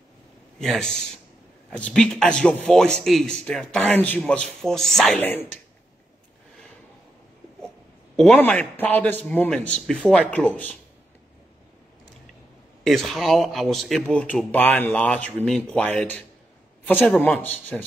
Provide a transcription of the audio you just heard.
Yes. As big as your voice is, there are times you must fall silent. One of my proudest moments before I close is how I was able to, by and large, remain quiet for several months since.